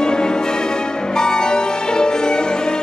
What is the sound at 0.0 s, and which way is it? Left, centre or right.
Music, centre.